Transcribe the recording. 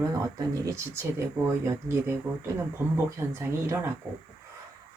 어떤 일이 지체되고 연기되고 또는 번복 현상이 일어나고.